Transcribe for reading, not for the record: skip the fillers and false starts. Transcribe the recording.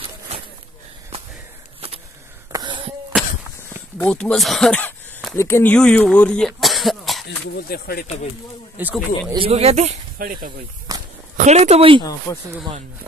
बहुत मजा आ रहा है, लेकिन यू हो रही है। इसको बोलते हैं खड़े तबई। इसको कहते हैं खड़े तबई। खड़े तबई। हाँ, परसों जुबान में।